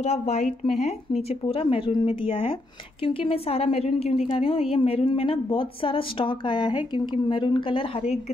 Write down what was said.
पूरा वाइट में है, नीचे पूरा मैरून में दिया है। क्योंकि मैं सारा मैरून क्यों दिखा रही हूँ, ये मैरून में ना बहुत सारा स्टॉक आया है, क्योंकि मैरून कलर हर एक।